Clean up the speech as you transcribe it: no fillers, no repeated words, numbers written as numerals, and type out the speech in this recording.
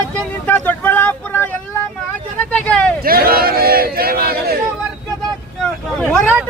ನಿಂತ ದೊಡ್ಡಬಳ್ಳಾಪುರ ಎಲ್ಲ ಮಹಾಜನತೆಗೆ, ಎಲ್ಲ ವರ್ಗದ ಹೋರಾಟ.